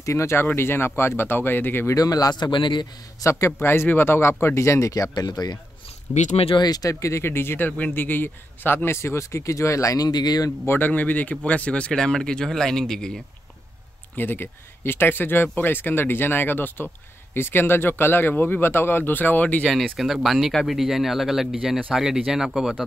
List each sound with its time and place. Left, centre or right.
0.0 s speech: left
2.0 s a man's voice: left
3.3 s speech: left
3.6 s speech: left
6.6 s a man's voice: left
6.9 s speech: left
10.0 s a man's voice: left
10.6 s speech: left
10.9 s speech: left; by 13.2 s centre
14.1 s speech: left
20.0 s speech: centre